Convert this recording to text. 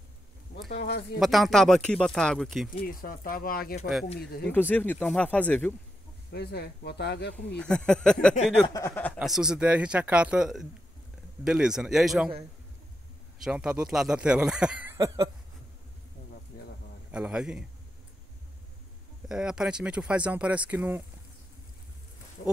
Botar uma vasinha. Botar uma tábua aqui, botar água aqui. Isso, uma tábua, água pra comida, viu? Inclusive, Nilton, vamos fazer, viu? Pois é, botar água é comida. Viu, Nilton? As suas ideias a gente acata. Beleza, né? E aí, João? É. João tá do outro lado da tela, né? Ela vai vir. É, aparentemente o fazão parece que não.